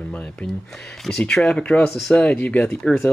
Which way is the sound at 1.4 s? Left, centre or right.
Centre.